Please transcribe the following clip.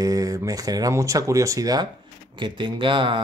Me genera mucha curiosidad que tenga.